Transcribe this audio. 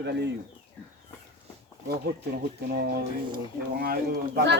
Hocchono, hocchono.